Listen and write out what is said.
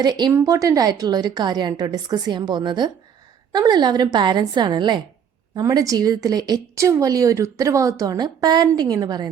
വളരെ ഇമ്പോർട്ടന്റ് ആയിട്ടുള്ള ഒരു കാര്യമാണ് കേട്ടോ ഡിസ്കസ് ചെയ്യാൻ പോകുന്നത്. നമ്മളെല്ലാവരും പാരൻസ് ആണല്ലേ? നമ്മുടെ ജീവിതത്തിലെ ഏറ്റവും വലിയ ഒരു ഉത്തരവാദിത്വമാണ് പാരൻറ്റിങ് എന്ന് പറയുന്നത്.